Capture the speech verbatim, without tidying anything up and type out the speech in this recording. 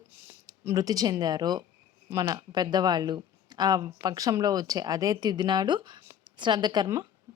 మృతి చెందారో మన పెద్దవాళ్ళు, ఆ పక్షంలో వచ్చే అదే తిథి నాడు శ్రాద్ధకర్మ.